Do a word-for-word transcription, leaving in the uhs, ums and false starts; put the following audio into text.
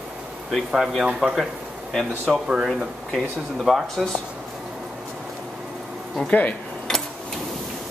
Big five gallon bucket and the soap are in the cases, in the boxes. Okay.